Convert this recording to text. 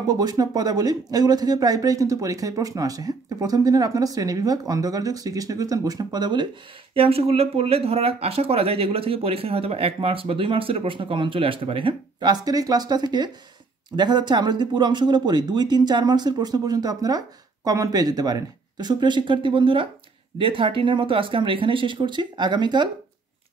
বৈষ্ণব পদাবলী, এগুলো থেকে প্রায় প্রায় কিন্তু পরীক্ষায় প্রশ্ন আসে। হ্যাঁ, তো প্রথম দিনের আপনারা শ্রেণীবিভাগ, অন্ধকার যুগ, শ্রীকৃষ্ণ কীর্তন, বৈষ্ণব পদাবলী এই অংশগুলো পড়লে ধরা আশা করা যায় যেগুলো থেকে পরীক্ষায় হয়তো বা 1 মার্কস বা 2 মার্কসের প্রশ্ন কমন চলে আসতে পারে। হ্যাঁ, তো আজকের এই ক্লাসটা থেকে দেখা যাচ্ছে আমরা যদি পুরো অংশগুলো পড়ি 2, 3, 4 মার্কসের প্রশ্ন পর্যন্ত আপনারা কমন পেয়ে যেতে পারেন। তো সুপ্রিয় শিক্ষার্থী বন্ধুরা, ডে 13-এর মতো আজকে আমরা এখানেই শেষ করছি। আগামীকাল।